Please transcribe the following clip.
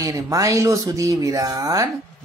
માઇલો સુધી વિરાન.